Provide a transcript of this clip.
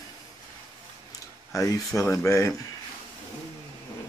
How you feeling, babe?